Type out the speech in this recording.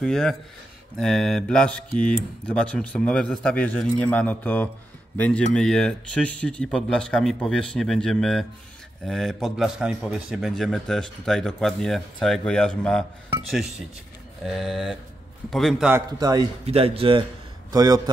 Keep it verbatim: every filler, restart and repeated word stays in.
Blaszki, zobaczymy, czy są nowe w zestawie, jeżeli nie ma, no to będziemy je czyścić i pod blaszkami powierzchnię będziemy, pod blaszkami powierzchnię będziemy też tutaj dokładnie całego jarzma czyścić. Powiem tak, tutaj widać, że Toyota